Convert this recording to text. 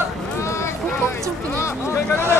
本番長くない？